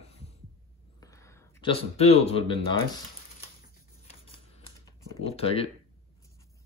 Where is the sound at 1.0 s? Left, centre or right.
Centre.